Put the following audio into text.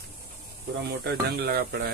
पूरा मोटर जंग लगा पड़ा है।